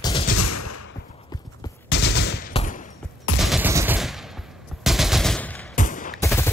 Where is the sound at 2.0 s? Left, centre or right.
Left.